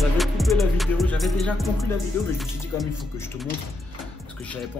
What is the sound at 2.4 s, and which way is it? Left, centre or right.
Speech, centre.